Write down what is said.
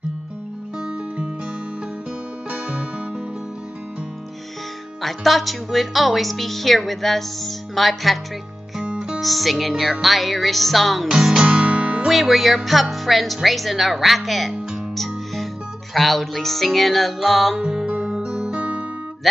I thought you would always be here with us, my Patrick, singing your Irish songs. We were your pub friends raising a racket, proudly singing along.